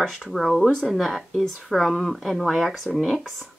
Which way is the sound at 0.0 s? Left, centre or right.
Centre.